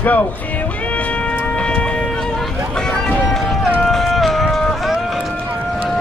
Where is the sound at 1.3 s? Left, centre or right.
Left.